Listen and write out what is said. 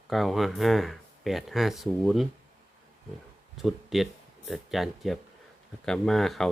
955 850 ชุดเด็ดอาจารย์เจี๊ยบแล้วก็มาเขา